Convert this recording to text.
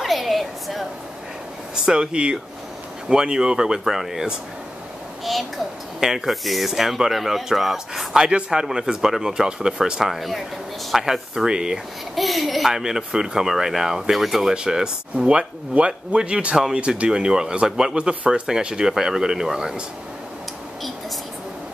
It, so. So he won you over with brownies. And cookies. And cookies. And buttermilk drops. I just had one of his buttermilk drops for the first time. They are delicious. I had 3. I'm in a food coma right now. They were delicious. What would you tell me to do in New Orleans? Like, what was the first thing I should do if I ever go to New Orleans? Eat the seafood.